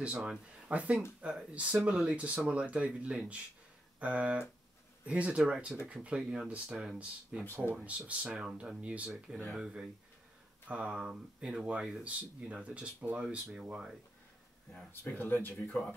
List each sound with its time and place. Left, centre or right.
0.0 s speech: centre
7.7 s speech: right
14.9 s speech: left